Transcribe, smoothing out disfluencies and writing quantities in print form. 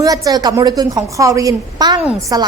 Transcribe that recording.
มื่อเจอกับโมเลกุลของคลอรีนปั้งสล